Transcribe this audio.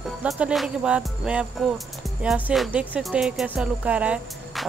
उतना कर लेने के बाद मैं आपको यहाँ से देख सकते हैं कैसा लुक आ रहा है।